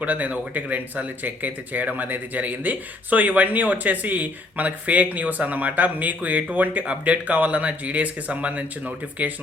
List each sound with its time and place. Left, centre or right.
0.0 s speech: right